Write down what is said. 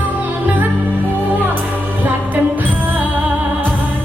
นัดหัวผลัดกันผ่าน